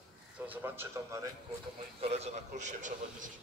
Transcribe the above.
To zobaczcie tam na rynku, to moi koledzy na kursie przewodnickim.